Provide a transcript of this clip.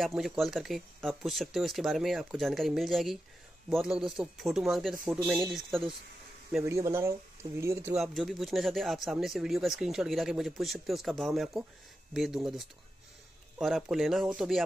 आप मुझे कॉल करके आप पूछ सकते हो, इसके बारे में आपको जानकारी मिल जाएगी। बहुत लोग दोस्तों फोटो मांगते हैं तो फोटो मैं नहीं दे सकता दोस्तों, मैं वीडियो बना रहा हूँ, तो वीडियो के थ्रू आप जो भी पूछना चाहते हैं आप सामने से वीडियो का स्क्रीनशॉट गिरा के मुझे पूछ सकते हो, उसका भाव मैं आपको भेज दूंगा दोस्तों। और आपको लेना हो तो भी आप।